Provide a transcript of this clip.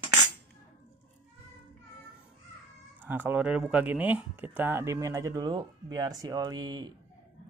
Nah, kalau udah dibuka gini, kita diemin aja dulu biar si oli.